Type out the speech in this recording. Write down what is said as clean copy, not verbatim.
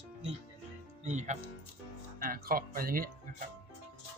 นี่ นี่ครับ เคาะไปอย่างนี้นะครับ